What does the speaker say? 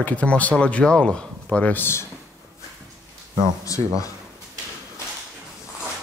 Aqui tem uma sala de aula, parece. Não, sei lá.